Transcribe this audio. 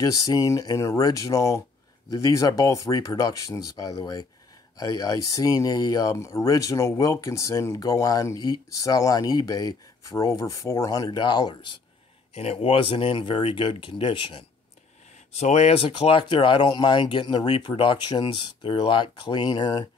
Just seen an original. These are both reproductions, by the way. I seen a original Wilkinson sell on eBay for over $400, and it wasn't in very good condition. So as a collector, I don't mind getting the reproductions. They're a lot cleaner.